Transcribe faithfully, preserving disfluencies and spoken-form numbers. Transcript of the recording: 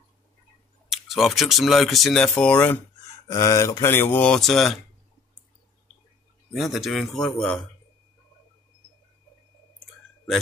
So I've chucked some locusts in there for them. Uh, they've got plenty of water. Yeah, they're doing quite well.